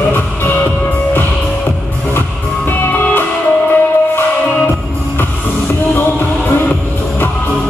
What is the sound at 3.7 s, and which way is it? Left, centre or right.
Music, left.